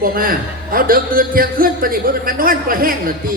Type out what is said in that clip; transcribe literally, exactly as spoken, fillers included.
บ่มา เอาเด็กตื่นเที่ยงคืนปะนี่บ่เป็นมานอนปะแห้งเหรอตี